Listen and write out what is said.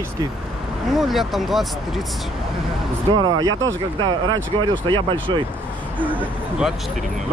Ну, лет там 20-30. Здорово. Я тоже когда раньше говорил, что я большой. 24 мне.